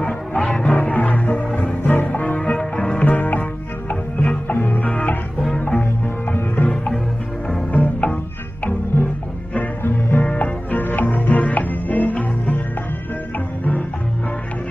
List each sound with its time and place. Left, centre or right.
0.0 s music: left
1.8 s music: left
2.0 s music: left
3.1 s music: left
6.3 s music: left